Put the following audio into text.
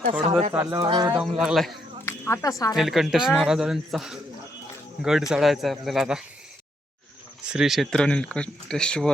थोडंसं चालल्यावर दम लागलाय. आता सारा. नीलकंठेश्वर महाराजांचा गड चढायचा आहे आपल्याला आता. श्री क्षेत्र नीलकंठेश्वर.